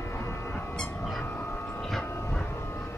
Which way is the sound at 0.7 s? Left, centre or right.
Centre.